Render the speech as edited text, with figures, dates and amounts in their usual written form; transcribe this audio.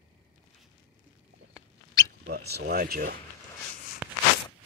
But cilantro.